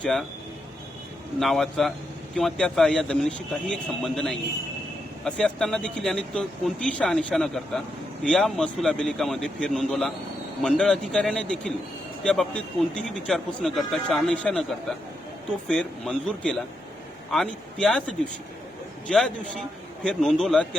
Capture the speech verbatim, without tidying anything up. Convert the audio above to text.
च्या नावाचा किंवा त्याचा या जमिनीशी काही एक संबंध नाही. असे असताना देखील याने तो कोणतीही शहानिशा न करता या महसूल अभिलेखामध्ये फेर नोंदवला. मंडळ अधिकाऱ्याने देखील त्या बाबतीत कोणतीही विचारपूस न करता, शहानिशा न करता तो फेर मंजूर केला आणि त्याच दिवशी, ज्या दिवशी फेर नोंदवला त्या.